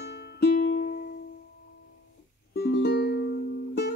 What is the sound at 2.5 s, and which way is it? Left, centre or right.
Music, left.